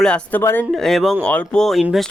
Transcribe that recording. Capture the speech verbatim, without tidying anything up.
আসতে পারেন এবং অল্প ইনভেস্ট।